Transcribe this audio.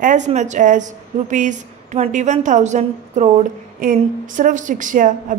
As much as rupees 21,000 crore in Sarva Shiksha.